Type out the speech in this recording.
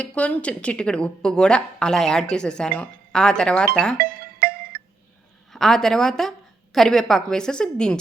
కొంచెం చిటికెడు ఉప్పు కూడా అలా యాడ్ చేసేసాను. ఆ తర్వాత కరివేపాకు వేసేసి.